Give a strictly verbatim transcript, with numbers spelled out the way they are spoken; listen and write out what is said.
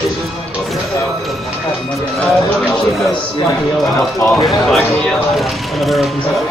Uh, Black and yellow. Another open setup.